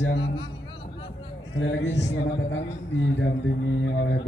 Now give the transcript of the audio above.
Yang sekali lagi selamat datang didampingi oleh.